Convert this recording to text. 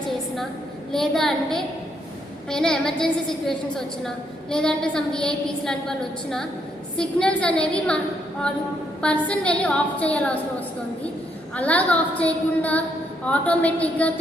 చేసినా, లేదా అంటే ఏమైనా ఎమర్జెన్సీ సిచ్యువేషన్స్ వచ్చినా, లేదంటే సమ్ విఐపీస్ లాంటి వాళ్ళు వచ్చినా, సిగ్నల్స్ అనేవి మా పర్సన్ వెళ్ళి ఆఫ్ చేయాల్సిన అవసరం వస్తుంది. అలాగ ఆఫ్ చేయకుండా ఆటోమేటిక్గా.